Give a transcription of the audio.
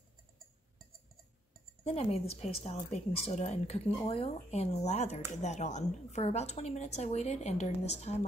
Then I made this paste out of baking soda and cooking oil and lathered that on. For about 20 minutes I waited, and during this time